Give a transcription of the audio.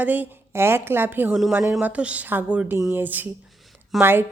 এক লাফে হনুমানের মতো সাগর ডিঙিয়েছি। মায়ের।